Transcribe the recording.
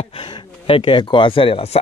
ဟဲကဲကိးအစဲးဒံးလီၤ.